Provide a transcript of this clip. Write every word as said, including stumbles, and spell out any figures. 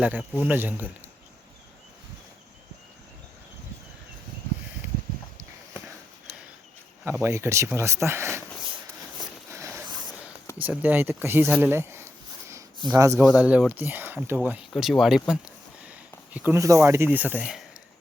काय पूर्ण जंगल. हा बा इकडची पण रस्ता. सध्या इथं काही झालेलं आहे, घास गवत आलेलं आहे वरती. आणि तो बघा इकडची वाडी पण, इकडून सुद्धा वाडी ती दिसत आहे.